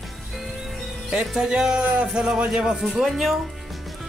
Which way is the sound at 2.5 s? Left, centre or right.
Centre.